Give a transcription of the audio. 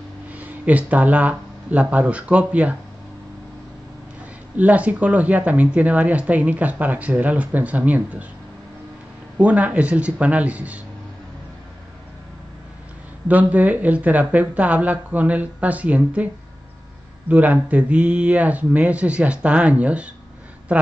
Está la laparoscopia. La psicología también tiene varias técnicas para acceder a los pensamientos. Una es el psicoanálisis, donde el terapeuta habla con el paciente durante días, meses y hasta años,